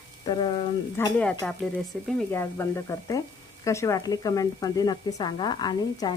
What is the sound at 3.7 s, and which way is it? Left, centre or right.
Speech, centre.